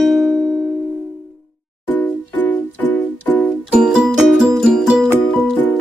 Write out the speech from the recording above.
(no speech)